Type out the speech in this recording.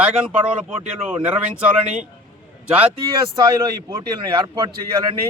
Dragon పడవల పోటీలు నిర్వహించాలని, జాతీయ స్థాయిలో ఈ పోటీలను ఏర్పాటు చేయాలని.